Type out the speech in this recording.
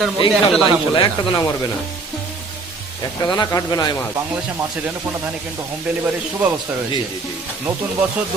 ইনশাল্লাহ, একটা দানা মরবে না, একটা দানা কাটবে না এই মাছ। বাংলাদেশে মাছের রেণুপোনা ধানে কিন্তু হোম ডেলিভারির সুব্যবস্থা রয়েছে। জি। নতুন বছর।